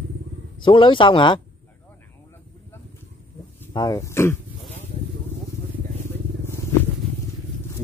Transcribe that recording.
Xuống lưới xong hả? Ừ.